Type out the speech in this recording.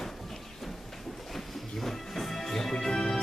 Діма, я пойду.